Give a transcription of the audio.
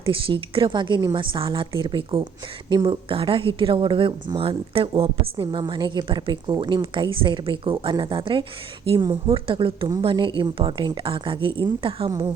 ಅತಿ ಶೀಘ್ರವಾಗಿ ನಿಮ್ಮ ಸಾಲ ತೀರಬೇಕು, ನಿಮ್ಮ ಅಡ ಇಟ್ಟಿರೋ ಒಡವೆ ಮತ್ತೆ ವಾಪಸ್ ನಿಮ್ಮ ಮನೆಗೆ ಬರಬೇಕು, ನಿಮ್ಮ ಕೈ ಸೇರಬೇಕು ಅನ್ನೋದಾದರೆ ಈ ಮುಹೂರ್ತಗಳು ತುಂಬಾ ಇಂಪಾರ್ಟೆಂಟ್. ಹಾಗಾಗಿ ಇಂತಹ.